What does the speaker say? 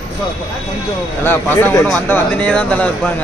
பசங்க ஒன்றும் வந்துனே தான் தலை இருப்பாங்க.